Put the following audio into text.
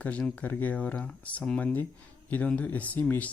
ಖರ್ಗೆ ಅವರ ಸಂಬಂಧಿ. ಇದೊಂದು SC.